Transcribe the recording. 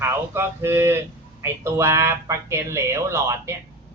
เขาก็คือไอตัวประเก็นเหลวหลอดเนี่ย